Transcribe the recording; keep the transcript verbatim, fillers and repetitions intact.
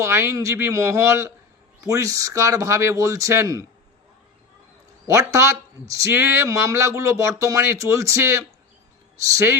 আইনজীবী মহল পরিষ্কারভাবে বলছেন। অর্থাৎ যে মামলাগুলো বর্তমানে চলছে, সেই।